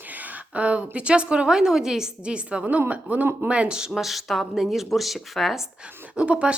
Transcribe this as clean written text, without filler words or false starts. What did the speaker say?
Під час коровайного дійства воно менш масштабне, ніж Борщик Фест. Ну, по-перше,